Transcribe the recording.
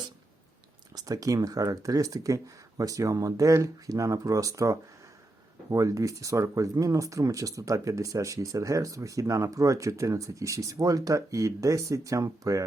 З такими характеристики. Ось його модель. Вхідна напруга 100 вольт, 240 вольт змінного струму, частота 50-60 Гц, вихідна напруга 14,6 вольта і 10 ампер.